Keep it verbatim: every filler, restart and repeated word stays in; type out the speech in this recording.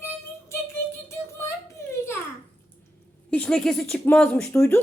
Hiç lekesi çıkmazmış, duydun?